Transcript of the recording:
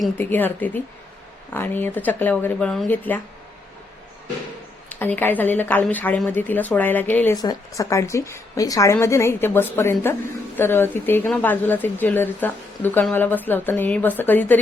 जिंकते की हरते ती. आणि आता चकल्या वगैरे बनवून घेतल्या. आणि काय झालेलं, काल मी शाळेमध्ये तिला सोडायला गेलेले सकाळची, म्हणजे शाळेमध्ये नाही, तिथे बसपर्यंत. तर तिथे एक ना बाजूलाच एक ज्वेलरीचा दुकानवाला बसला होता नेहमी बस कधीतरी.